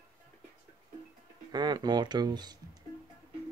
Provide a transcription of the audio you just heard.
And more tools.